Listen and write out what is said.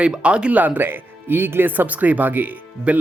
ಆಗಿಲ್ಲ ಅಂದ್ರೆ ಈಗಲೇ ಸಬ್ಸ್ಕ್ರೈಬ್ ಆಗಿ ಬೆಲ್.